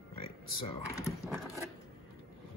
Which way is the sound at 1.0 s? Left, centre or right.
Centre.